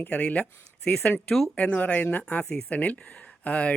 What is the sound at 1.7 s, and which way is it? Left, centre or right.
Speech, left.